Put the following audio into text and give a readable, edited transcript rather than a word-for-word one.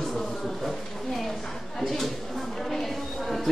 Nie jest.